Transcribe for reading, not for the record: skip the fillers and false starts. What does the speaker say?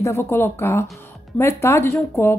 Vou colocar metade de um copo.